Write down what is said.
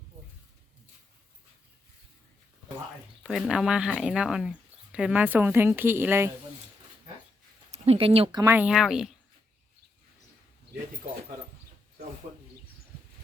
เพิ่นเอามาให้เนาะอันนี้เพิ่นมาส่งถึงที่เลย มันก็ยกเข้ามาให้เฮาอีก เดี๋ยวที่กรอบครับสองคนอีก